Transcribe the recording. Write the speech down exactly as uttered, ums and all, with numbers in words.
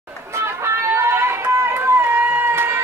Come on, Kylie!